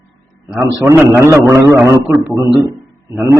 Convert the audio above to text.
நாம் சொன்ன நல்ல உணர்வு அவனுக்குள் புகுந்து நன்மை.